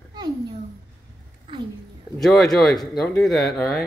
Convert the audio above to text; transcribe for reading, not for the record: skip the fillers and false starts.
I know. I know. Joy, Joy, don't do that, all right?